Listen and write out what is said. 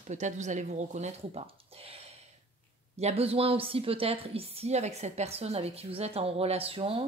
Peut-être vous allez vous reconnaître ou pas. Il y a besoin aussi peut-être ici, avec cette personne avec qui vous êtes en relation,